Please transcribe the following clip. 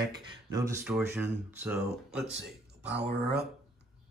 No distortion. So let's see, power her up.